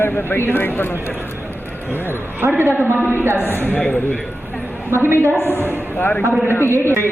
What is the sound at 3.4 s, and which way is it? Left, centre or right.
Speech, left.